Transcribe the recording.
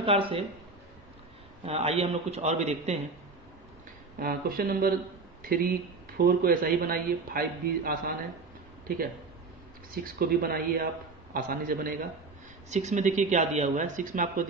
प्रकार से आइए हम लोग कुछ और भी देखते हैं। क्वेश्चन नंबर 3, 4 को ऐसा ही बनाइए, 5 भी आसान है, ठीक है। 6 को भी बनाइए आप, आसानी से बनेगा। 6 में देखिए क्या दिया हुआ है। 6 में आपको।